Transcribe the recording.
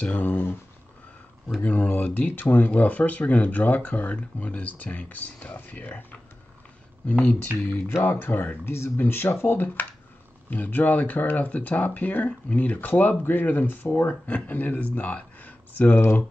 So we're going to roll a d20. Well, first we're going to draw a card. What is Tank's stuff here? We need to draw a card. These have been shuffled. I'm going to draw the card off the top here. We need a club greater than 4, and it is not. So